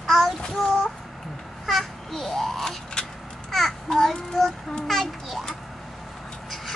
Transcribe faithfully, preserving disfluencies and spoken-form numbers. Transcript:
耳朵，哈耶，哈耳朵，哈耶。